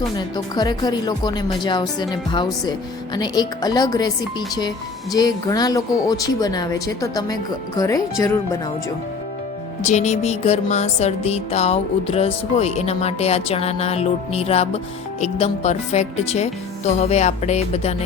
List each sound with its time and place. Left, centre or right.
0.2 s speech: centre
9.8 s music: left